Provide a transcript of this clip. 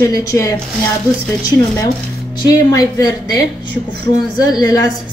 Cele ce mi-a adus vecinul meu, ce e mai verde și cu frunză, le las.